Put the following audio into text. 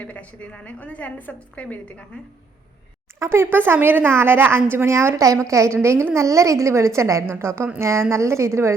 പേര് അശ്വതി എന്നാണ്. ഒന്ന് ചാനൽ സബ്സ്ക്രൈബ് ചെയ്തിട്ട് കാണാൻ. അപ്പോൾ ഇപ്പോൾ സമയം ഒരു 4:30 5 മണി ആ ഒരു ടൈമൊക്കെ ആയിട്ടുണ്ട്. എങ്കിലും നല്ല രീതിയിൽ വെളിച്ചമുണ്ടായിരുന്നു കേട്ടോ. അപ്പം നല്ല രീതിയിൽ.